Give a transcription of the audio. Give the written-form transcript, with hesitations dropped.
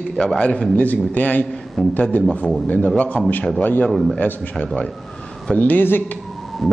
ابقى عارف ان الليزك بتاعي ممتد المفعول، لأن الرقم مش هيتغير والمقاس مش هيتغير. فالليزك.